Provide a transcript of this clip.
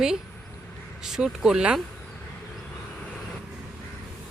আমি শ্যুট করলাম।